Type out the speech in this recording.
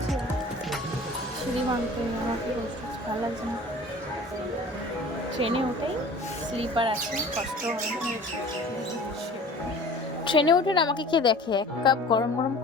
সিঁড়ি ভাঙতে আমার খুব কষ্ট হচ্ছে, ভালো লাগছে না। ট্রেনে ওঠাই স্লিপার আছে, কষ্ট হবে না। ট্রেনে উঠে আমাকে কে দেখে, এক কাপ গরম গরম।